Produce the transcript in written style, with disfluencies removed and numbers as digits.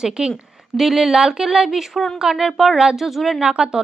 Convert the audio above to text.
Checking. দিল্লির লালকেল্লায় বিস্ফোরণ কাণ্ডের পর রাজ্য জুড়ে নাকা।